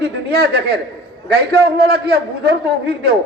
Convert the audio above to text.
দুনিয়া দেখের, গায়িকা অকলর লাগিয়া বুঝর তৌফিক দেও।